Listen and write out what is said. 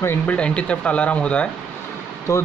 Inbuilt anti theft alarm होता है। तो।